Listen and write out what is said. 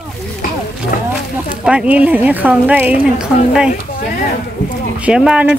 Bạn ít là không gây, là không gây. Sẽ ba nó.